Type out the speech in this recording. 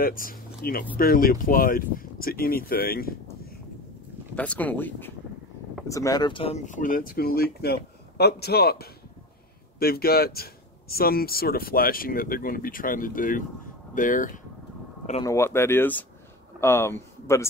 That's, you know, barely applied to anything. That's going to leak. It's a matter of time before that's going to leak. Now, up top, they've got some sort of flashing that they're going to be trying to do there. I don't know what that is, but it's